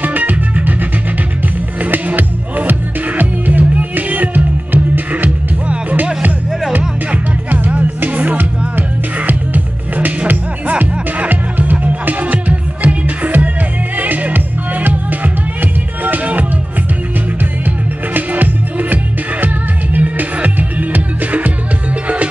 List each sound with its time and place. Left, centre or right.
0.0 s music: right
1.8 s music: right
7.1 s music: right
18.1 s music: right